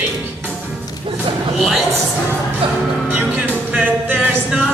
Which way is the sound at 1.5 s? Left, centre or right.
Centre.